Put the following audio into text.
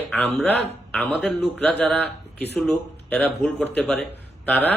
আমরা আমাদের লোকরা যারা কিছু লোক এরা ভুল করতে পারে, তারা।